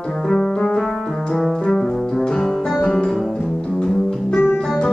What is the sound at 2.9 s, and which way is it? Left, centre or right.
Music, left.